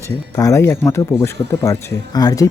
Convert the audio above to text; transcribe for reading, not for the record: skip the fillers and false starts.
তারাই একমাত্র প্রবেশ করতে পারছে। আর যেই